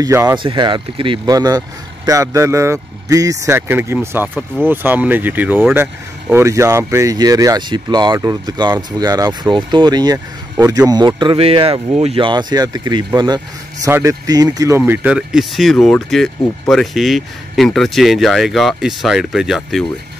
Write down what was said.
यहाँ से है तकरीबन पैदल 20 सेकंड की मुसाफत, वो सामने जीटी रोड है और यहाँ पे ये रिहायशी प्लाट और दुकान वगैरह फ़रोख्त हो रही हैं। और जो मोटरवे है वो यहाँ से है तकरीबन 3.5 किलोमीटर, इसी रोड के ऊपर ही इंटरचेंज आएगा इस साइड पे जाते हुए।